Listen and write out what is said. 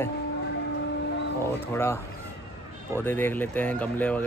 और थोड़ा पौधे देख लेते हैं, गमले वगैरह।